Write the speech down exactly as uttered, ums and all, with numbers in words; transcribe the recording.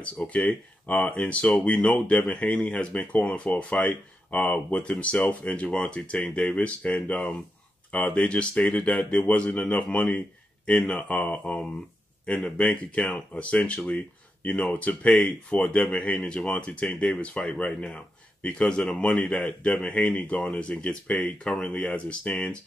Okay, uh, and so we know Devin Haney has been calling for a fight uh, with himself and Gervonta Tank Davis, and um, uh, they just stated that there wasn't enough money in the uh, um, in the bank account, essentially, you know, to pay for a Devin Haney and Gervonta Tank Davis fight right now because of the money that Devin Haney garners and gets paid currently as it stands.